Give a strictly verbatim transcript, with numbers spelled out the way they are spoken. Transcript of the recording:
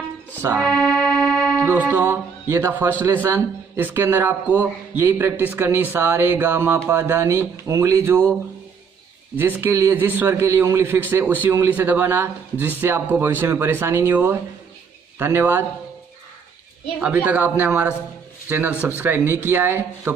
सा। तो दोस्तों ये था फर्स्ट लेसन। इसके अंदर आपको यही प्रैक्टिस करनी, सा रे गा मा पा धा नी। उंगली जो जिसके लिए जिस स्वर के लिए उंगली फिक्स है उसी उंगली से दबाना, जिससे आपको भविष्य में परेशानी नहीं हो। धन्यवाद। अभी तक आपने हमारा चैनल सब्सक्राइब नहीं किया है तो।